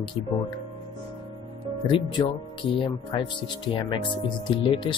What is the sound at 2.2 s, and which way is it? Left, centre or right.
Speech, centre.